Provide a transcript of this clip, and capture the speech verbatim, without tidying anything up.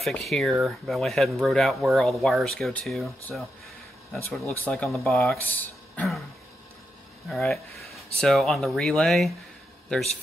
Here, but I went ahead and wrote out where all the wires go to. So that's what it looks like on the box. All right, so on the relay, there's